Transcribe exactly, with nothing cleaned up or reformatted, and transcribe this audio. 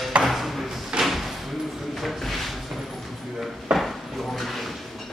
Fünf, fünf, sechs, fünf für die.